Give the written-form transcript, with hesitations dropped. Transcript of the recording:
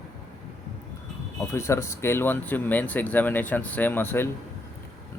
Officer scale वनची men's examination same असेल.